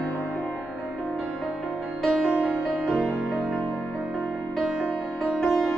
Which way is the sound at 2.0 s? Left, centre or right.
Centre.